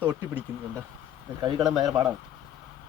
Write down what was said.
ഒട്ടി പിടിക്കുന്നുണ്ട്, കഴുകണം ഭയങ്കര പാടാണ്.